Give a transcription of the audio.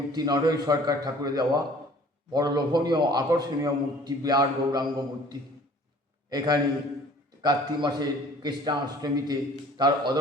মূর্তি নরহরি সরকার ঠাকুরের দেওয়া বড় লোভনীয় আকর্ষণীয় মূর্তি, বিরাট গৌরাঙ্গ মূর্তি। এখানে কার্তিক মাসের কৃষ্ণাষ্টমীতে তার।